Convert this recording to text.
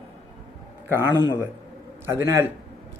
കാണുന്നത്. അതിനാൽ